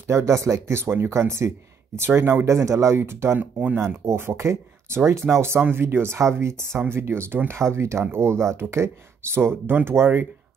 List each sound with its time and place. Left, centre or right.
0.0 s speech: right
0.7 s speech: right
2.4 s speech: right
3.0 s speech: right
3.3 s speech: right
4.0 s speech: right